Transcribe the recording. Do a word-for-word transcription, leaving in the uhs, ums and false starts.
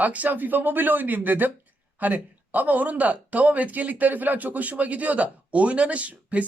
Akşam FIFA Mobile oynayayım dedim. Hani ama onun da tamam etkinlikleri falan çok hoşuma gidiyor da oynanış PES.